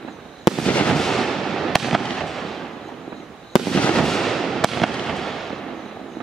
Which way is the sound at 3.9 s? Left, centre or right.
Centre.